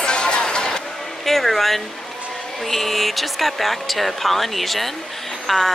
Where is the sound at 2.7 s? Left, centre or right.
Centre.